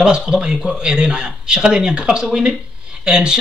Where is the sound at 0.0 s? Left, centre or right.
Centre.